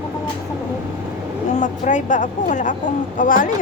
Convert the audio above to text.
Yung mag-fry ba ako? Wala akong kawali.